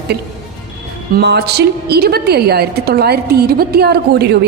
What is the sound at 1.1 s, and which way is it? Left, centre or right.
A woman's voice, right.